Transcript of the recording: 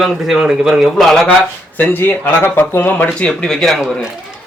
இப்படி செய்வாங்க. இங்க பாருங்க, எவ்வளவு அழகா செஞ்சு அழகா பக்குவமா மடிச்சு எப்படி வைக்கிறாங்க பாருங்க.